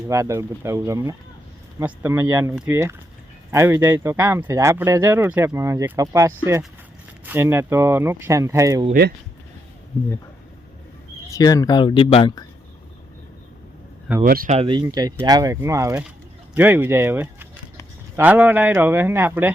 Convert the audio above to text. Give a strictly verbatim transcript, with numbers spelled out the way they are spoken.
વાદળ બતાવું તમને, મસ્ત મજાનું થયું. આવી જાય તો કામ થઈ જાય. આપણે જરૂર છે, પણ જે કપાસ છે એને તો નુકસાન થાય એવું છે. છે ને કાળું ડિબાંગ. વરસાદ ક્યાંયથી આવે કે ન આવે જોયું જાય હવે. તો હાલો ડાયરો, હવે ને આપણે.